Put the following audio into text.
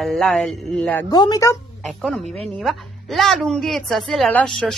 il gomito, ecco, non mi veniva. La lunghezza, se la lascio